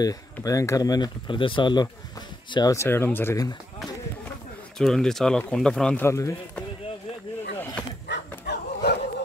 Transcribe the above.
భయంకరమైన ప్రదేశాల్లో సేవ చేయడం జరిగింది. చూడండి, చాలా కొండ ప్రాంతాలు ఇవి.